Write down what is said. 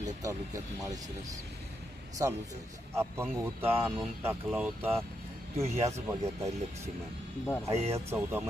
आपल्या तालुक्यात माळशिरस चालूच आहे. अपंग होता, आणून टाकला होता तो, ह्याच बघत आहे लक्ष्मण. हा या 14.